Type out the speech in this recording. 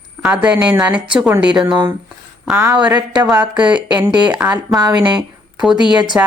അതെന്നെ നനച്ചുകൊണ്ടിരുന്നു. ആ ഒരൊറ്റ വാക്ക് എന്റെ ആത്മാവിന് പുതിയ.